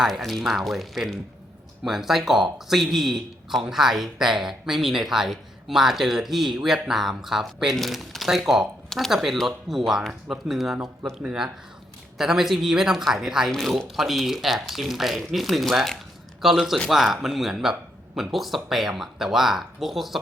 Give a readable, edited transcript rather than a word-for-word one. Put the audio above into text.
อันนี้มาเว้ย เป็น เหมือนไส้กรอก CP ของไทยแต่ไม่มีในไทยมาเจอที่เวียดนามครับ เป็นไส้กรอกน่าจะเป็นรสวัวนะรสเนื้อเนอะรสเนื้อ แต่ทำไม CP ไม่ทำขายในไทยไม่รู้ พอดีแอบชิมไปนิดนึงแล้ว ก็รู้สึกว่ามันเหมือนแบบเหมือนพวกสแปมอะแต่ว่าพวกส